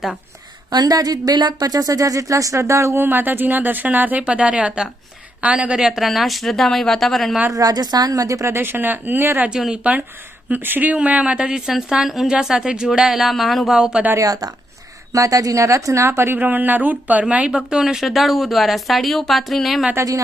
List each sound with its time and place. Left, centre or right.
0.7 s speech: right
3.0 s speech: right; by 7.3 s centre
7.5 s speech: right
8.5 s speech: right
9.5 s speech: centre
10.5 s speech: right; by 14.0 s centre
14.2 s speech: right; by 19.8 s centre